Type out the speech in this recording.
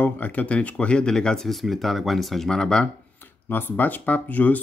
Aqui é o Tenente Corrêa, delegado de Serviço Militar da Guarnição de Marabá. Nosso bate-papo de hoje.